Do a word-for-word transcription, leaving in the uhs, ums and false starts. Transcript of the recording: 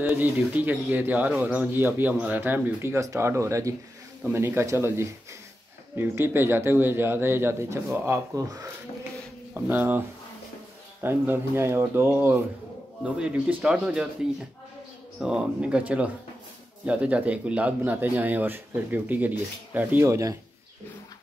जी duty के लिए तैयार हो रहा हूँ जी। अभी हमारा टाइम ड्यूटी का स्टार्ट हो रहा है जी, तो मैंने कहा चलो जी ड्यूटी पे जाते हुए जाते जाते चलो आपको अपना टाइम दो जाए और दो दो बजे ड्यूटी स्टार्ट हो जाती है। तो हमने कहा चलो जाते जाते एक व्लॉग बनाते जाएँ और फिर ड्यूटी के लिए रेडी हो जाएँ।